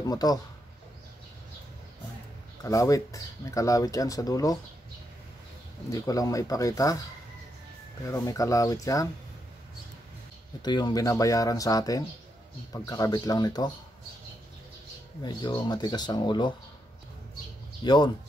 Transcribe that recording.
Mo to. Kalawit. May kalawit yan sa dulo. Hindi ko lang maipakita. Pero may kalawit yan. Ito yung binabayaran sa atin. Pagkakabit lang nito. Medyo matigas ang ulo. Yon.